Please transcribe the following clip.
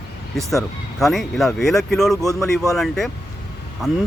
ఇస్తారు. కానీ ఇలా వేల కిలోలు గోధుమలు ఇవ్వాలంటే.